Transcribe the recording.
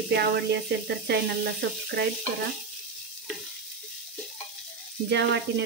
आवडली असेल तर चॅनलला सबस्क्राईब करा. ज्या वाटीने